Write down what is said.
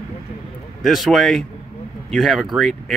This way, you have a great